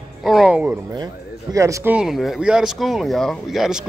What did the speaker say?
What's wrong with them, man? We got to school them. We got to school them, y'all. We got to school.